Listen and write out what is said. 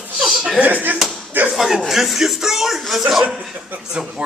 Shit. This fucking discus thrower? Let's go. It's the